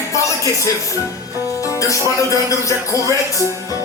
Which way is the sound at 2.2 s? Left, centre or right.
Left.